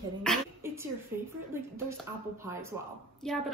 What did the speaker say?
Kidding me? It's your favorite? Like, there's apple pie as well. Yeah, but